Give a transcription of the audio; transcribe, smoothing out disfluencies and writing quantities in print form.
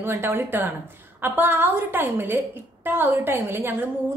പറഞ്ഞിട്ട് അവൾ ഇട്ടതാണ്. അപ്പൊ ആ ഒരു ടൈമിൽ ഞങ്ങൾ 3